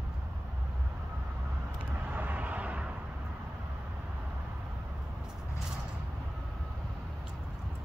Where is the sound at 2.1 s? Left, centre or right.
Right.